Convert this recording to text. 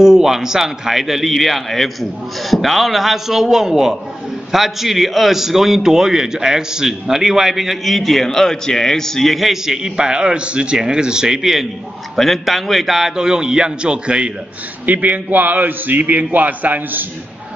往上抬的力量 F。然后呢，他说问我，它距离20公斤多远，就 x，那另外一边就1.2减 x，也可以写120减 x，随便你，反正单位大家都用一样就可以了。一边挂20，一边挂30。